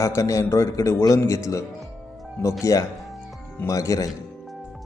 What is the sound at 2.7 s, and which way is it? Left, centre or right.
Speech, left.